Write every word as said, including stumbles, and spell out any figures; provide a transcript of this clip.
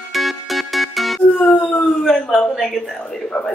Ooh, I love when I get the elevator by myself.